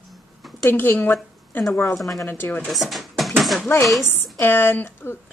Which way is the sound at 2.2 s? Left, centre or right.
Left.